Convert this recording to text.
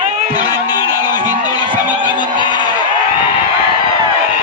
తెలంగాణలో హిందువుల సముద్రం ఉంది.